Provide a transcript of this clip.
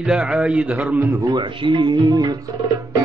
لا عايد هر منه عشيق.